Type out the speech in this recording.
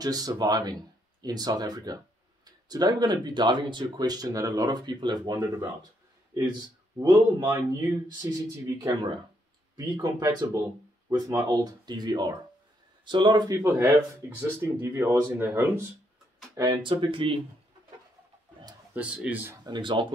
Just surviving in South Africa. Today we're going to be diving into a question that a lot of people have wondered about is, will my new CCTV camera be compatible with my old DVR? So a lot of people have existing DVRs in their homes, and typically this is an example.